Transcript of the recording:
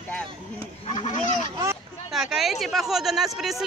Так, а эти, походу, нас преследуют.